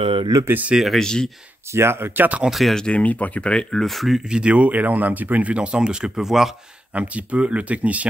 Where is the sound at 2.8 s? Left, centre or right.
Left.